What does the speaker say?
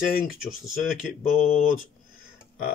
Just the circuit board.